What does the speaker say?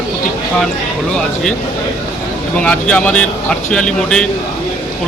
প্রতিষ্ঠান হলো আজকে এবং আজকে আমাদের ভার্চুয়ালি মোডে।